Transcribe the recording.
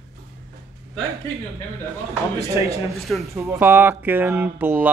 Don't keep me on camera, Dave. I'm just teaching, I'm just doing toolbox. Fucking blood.